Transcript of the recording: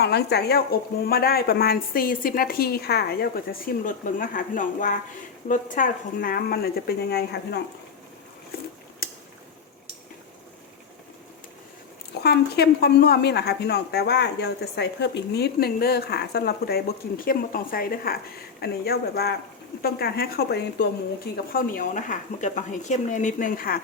หลังจากเย่าอบหมูมาได้ประมาณ 40 นาทีค่ะเย่าก็จะชิมรสเบิ่งนะคะพี่น้องว่ารสชาติของน้ำมันจะเป็นยังไงค่ะพี่น้อง ความเข้มความนัวมีแหละค่ะพี่น้องแต่ว่าเราจะใส่เพิ่มอีกนิดนึงเด้อค่ะสำหรับผู้ใดบ่กินเข้มบ่ต้องใส่เด้อค่ะ อันนี้เย่าแบบว่าต้องการให้เข้าไปในตัวหมูกินกับข้าวเหนียวนะคะมันเกิดต้องให้เข้มแน่นิดนึงค่ะ